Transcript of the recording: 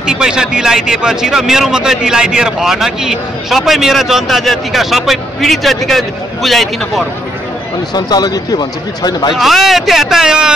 पैसा दिलाइदिएपछि र मेरो मात्रै दिलाइदिएर भएन कि सबै मेरा जनता जतिका सबै पीडित जतिका बुझाइदिनु पर्यो। अनि सञ्चालकले के भन्छ कि छैन भाइ? त्यहाँ त।